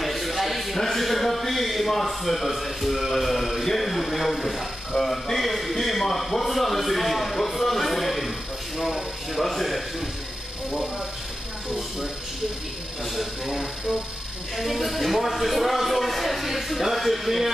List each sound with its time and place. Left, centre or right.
0.0 s a sound: centre
3.0 s speech: centre
3.3 s a man's voice: centre
5.0 s a man's voice: centre
8.7 s speech: centre
9.4 s a man's voice: centre
13.1 s speech: centre
13.6 s speech: right
14.6 s a man's voice: centre